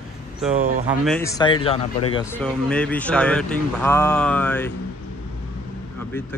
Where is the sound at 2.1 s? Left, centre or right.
Centre.